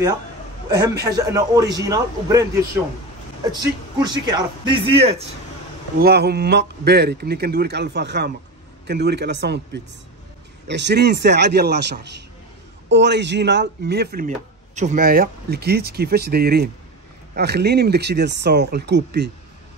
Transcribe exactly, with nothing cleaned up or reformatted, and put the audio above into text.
فيها، واهم حاجة انها original و brand ديال شاومي. هادشي كلشي كيعرف. ليزيات اللهم بارك. ملي كندوي لك على الفخامة كندوي لك على Soundpeats، عشرين ساعة ديال la charge، original مية في المية. شوف معايا ال kit كيفاش دايرين. خليني من داكشي ديال السوق ال copie.